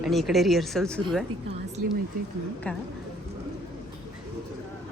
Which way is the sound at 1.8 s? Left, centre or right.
Right.